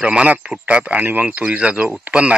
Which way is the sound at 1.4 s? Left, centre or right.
Right.